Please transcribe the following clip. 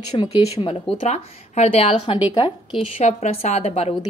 Mukesh Malhotra, Hardayal Khandekar, Keshav Prasad Barodi.